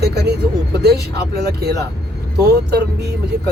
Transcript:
प्रत्येकाने जो उपदेश आपल्याला केला तो तर मी म्हणजे.